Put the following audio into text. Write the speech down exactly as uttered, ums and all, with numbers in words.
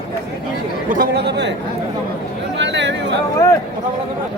কথা বলা যাবে? কথা বলা যাবে?